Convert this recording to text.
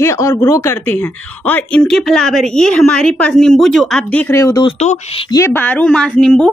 और ग्रो करते हैं। और इनके फ्लावर, ये हमारे पास नींबू जो आप देख रहे हो दोस्तों, ये 12 मास नींबू।